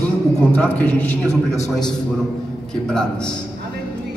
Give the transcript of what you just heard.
O contrato que a gente tinha, as obrigações foram quebradas.